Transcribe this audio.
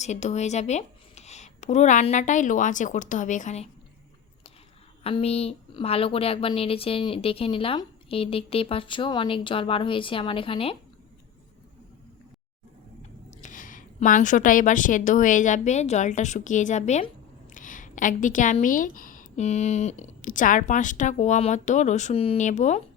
সেদ্ধ হয়ে যাবে। পুরো রান্নাটাই লো আঁচে করতে হবে এখানে। আমি ভালো করে একবার নেড়ে চেড়ে দেখে নিলাম। এই দেখতেই পাচ্ছ অনেক জল বার হয়েছে আমার এখানে। মাংসটা এবার সেদ্ধ হয়ে যাবে, জলটা শুকিয়ে যাবে। একদিকে আমি 4-5টা কোয়া মতো রসুন নেব।